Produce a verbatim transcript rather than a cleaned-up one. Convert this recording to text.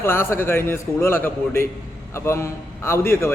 ക്ലാസ്സൊക്കെ കഴിഞ്ഞ് സ്കൂളുകളൊക്കെ പൂട്ടി, അപ്പം അവധിയൊക്കെ.